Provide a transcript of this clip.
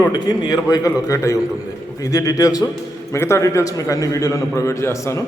రోడ్డుకి near బైగా locate అయి ఉంటుంది. ఇది డీటెయిల్స్. మిగతా డీటెయిల్స్ మీకు అన్ని వీడియోలను ప్రొవైడ్ చేస్తాను.